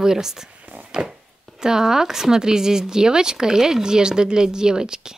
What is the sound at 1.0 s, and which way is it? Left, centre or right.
Speech, right.